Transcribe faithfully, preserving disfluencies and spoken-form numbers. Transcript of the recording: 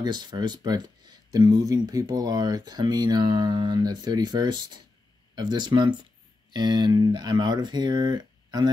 August first, but the moving people are coming on the thirty-first of this month, and I'm out of here on that.